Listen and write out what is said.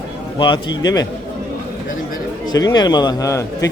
Fatih değil mi? Benim. Senin mi elmalar? Ha. Peki.